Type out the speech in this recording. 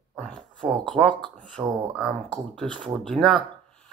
4 o'clock, so I'm cooked this for dinner.